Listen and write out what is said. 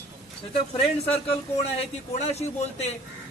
त्याचं friend circle कोण आहे, ती कोणाशी बोलते.